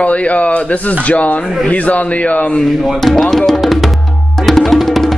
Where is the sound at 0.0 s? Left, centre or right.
Left.